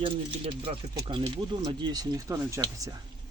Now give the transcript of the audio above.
Воєнний білет брати поки не буду, надіюся, ніхто не вчепиться.